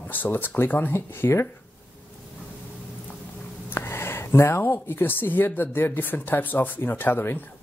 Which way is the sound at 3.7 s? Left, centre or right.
Left.